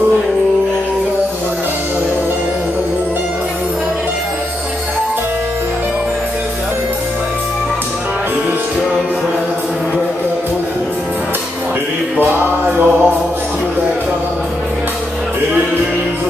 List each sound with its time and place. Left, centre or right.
12.2 s music: right